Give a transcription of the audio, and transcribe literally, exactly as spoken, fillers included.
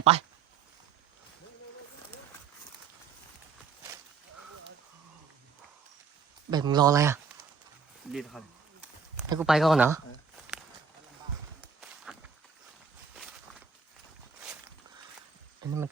ไป เบ็ดมึงรออะไรอ่ะ รีบครับ ให้กูไปก่อนเหรอ อันนี้มัน